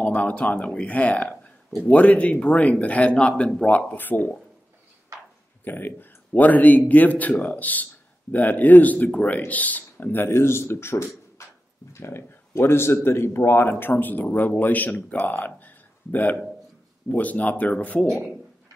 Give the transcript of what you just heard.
Amount of time that we have. But what did he bring that had not been brought before? Okay. What did he give to us that is the grace and that is the truth? Okay. What is it that he brought in terms of the revelation of God that was not there before?